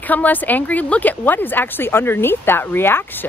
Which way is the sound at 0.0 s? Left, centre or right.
Centre.